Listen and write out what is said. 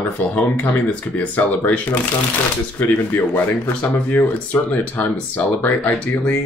Wonderful homecoming. This could be a celebration of some sort. This could even be a wedding for some of you. It's certainly a time to celebrate, ideally.